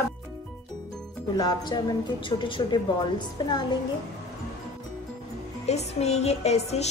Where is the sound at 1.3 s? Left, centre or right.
Centre.